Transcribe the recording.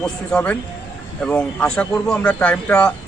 উপস্থিত হবেন এবং আশা করব আমরা টাইমটা।